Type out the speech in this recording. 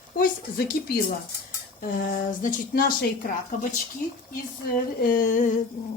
Ось закипіла, значить, наша ікра кабачки із